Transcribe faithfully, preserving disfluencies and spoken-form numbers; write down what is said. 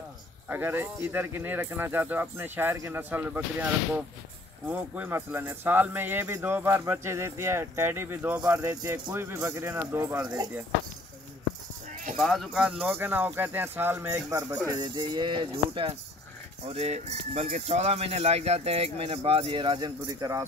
अगर इधर की नहीं रखना चाहते हो, अपने शहर की नस्ल बकरियां रखो, वो कोई मसला नहीं। साल में ये भी दो बार बच्चे देती है, टैडी भी दो बार देती है, कोई भी बकरी ना दो बार देती है। बाज़ औक़ात लोग है ना, वो कहते हैं साल में एक बार बच्चे देती है, ये झूठ है। और ये बल्कि चौदह महीने लग जाते हैं, एक महीने बाद ये राजनपुरी क्रॉस।